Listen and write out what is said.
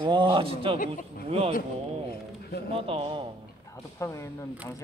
와, 진짜 뭐야 이거 심하다. 다도파에 있는 강세.